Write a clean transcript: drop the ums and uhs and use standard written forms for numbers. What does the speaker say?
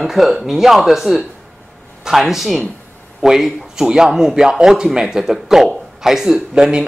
课，你要的是弹性为主要目标，ultimate 的 goal，还是 learning？